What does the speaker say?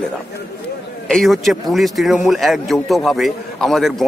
দাও। এই হচ্ছে পুলিশ তৃণমূল এক যৌথভাবে আমাদের।